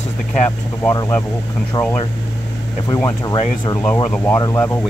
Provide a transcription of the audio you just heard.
This is the cap to the water level controller. If we want to raise or lower the water level, we